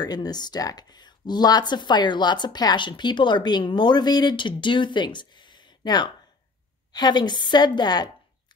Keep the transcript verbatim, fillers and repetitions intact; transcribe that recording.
In this deck. Lots of fire, lots of passion. People are being motivated to do things. Now, having said that,